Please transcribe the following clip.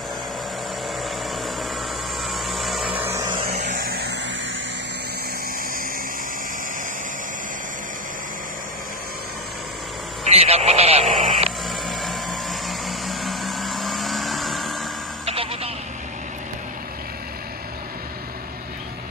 Ini satu putaran.